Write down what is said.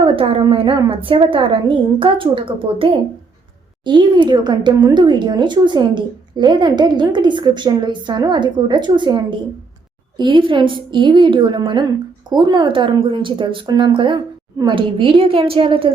అవతారమైన మత్స్యావతారాన్ని ఇంకా చూడకపోతే ఈ వీడియో కంటే ముందు వీడియోని చూసేయండి, లేదంటే లింక్ డిస్క్రిప్షన్లో ఇస్తాను, అది కూడా చూసేయండి. ఇది ఫ్రెండ్స్, ఈ వీడియోలో మనం కూర్మ అవతారం గురించి తెలుసుకున్నాం కదా. మరి వీడియోకి ఏం చేయాలో.